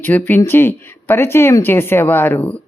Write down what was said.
చూపించి పరిచయం చేసేవారు.